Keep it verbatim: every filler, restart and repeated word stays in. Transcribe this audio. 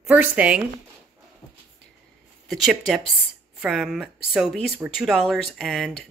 First thing, the chip dips from Sobeys were two dollars and